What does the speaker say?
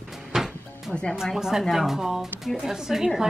Was that my What's that thing called? A CD player?